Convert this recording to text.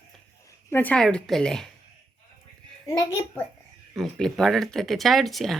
എന്നാ ചായ കുടിക്കല്ലേ? ക്ലിപ്പാടെ അടുത്തൊക്കെ ചായ കുടിച്ചാ?